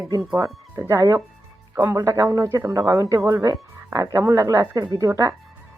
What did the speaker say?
একদিন পর। তো যাই হোক, কম্বলটা কেমন হয়েছে তোমরা কমেন্টে বলবে। আর কেমন লাগলো আজকের ভিডিওটা।